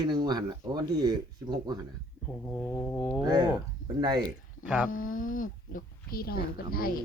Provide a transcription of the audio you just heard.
1 ว่าหั่นล่ะ โอ้ วันที่ 16 ว่าหั่นน่ะ โอ้โห เออ เพิ่นได้ ครับ ลูกพี่น้องเพิ่นได้